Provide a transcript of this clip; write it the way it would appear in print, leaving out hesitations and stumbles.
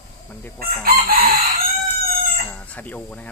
มันเรียกว่าการ cardio นะครับ